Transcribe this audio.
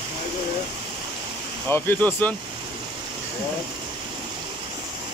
Afiyet olsun.